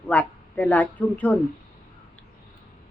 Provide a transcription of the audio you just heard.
วัดแต่ละชุมชน